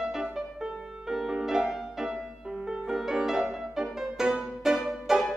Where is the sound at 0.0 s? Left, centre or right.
Centre.